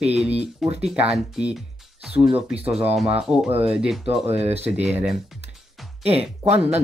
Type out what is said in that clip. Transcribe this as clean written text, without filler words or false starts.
peli urticanti sull'opistosoma o detto sedere. E quando